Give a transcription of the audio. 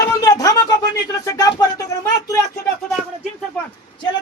বন্ধুরা, ধামাকা অফার নিয়ে চলেছে গাফফারের দোকানে, মাত্র 100-150 টাকা করে জিন্সের প্যান্ট। ছেলে।